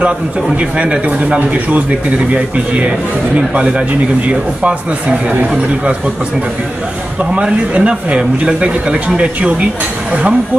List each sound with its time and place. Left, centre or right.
0.6 s speech: right
5.3 s speech: right
7.3 s speech: right